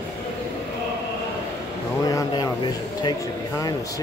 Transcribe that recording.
Only on Danovision takes you behind the scenes.